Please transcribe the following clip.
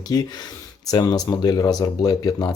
Це у нас модель Razer Blade 15.